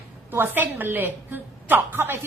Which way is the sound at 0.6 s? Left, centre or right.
Right.